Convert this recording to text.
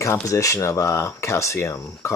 Composition of calcium.